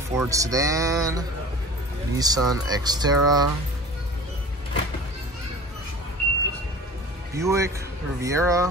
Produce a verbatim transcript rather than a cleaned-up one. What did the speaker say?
Ford sedan, Nissan Xterra, Buick Riviera.